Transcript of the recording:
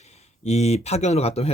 이 파견으로 갔던